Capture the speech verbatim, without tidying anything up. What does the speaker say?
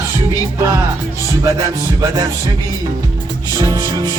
Şubipa, şubadam şubadam şubi. Şup şup.